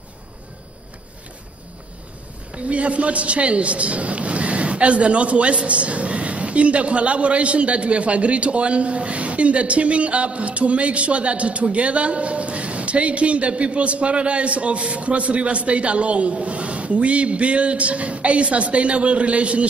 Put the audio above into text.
We have not changed as the Northwest in the collaboration that we have agreed on, in the teaming up to make sure that together, taking the people's paradise of Cross River State along, we build a sustainable relationship.